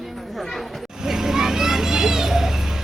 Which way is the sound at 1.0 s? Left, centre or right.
Centre.